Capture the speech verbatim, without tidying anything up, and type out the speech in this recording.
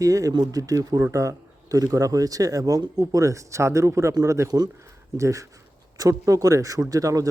দিয়ে এই মসজিদটি পুরোটা তৈরি করা হয়েছে এবং উপরে ছাদের উপরে আপনারা দেখুন যে ছোট্ট করে সূর্যের আলো।